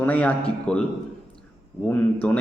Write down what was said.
துணையாக்கிக்கொள். உன் துணை.